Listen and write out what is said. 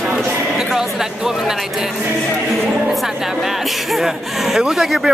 The women that I did, it's not that bad. Yeah. It looked like you're being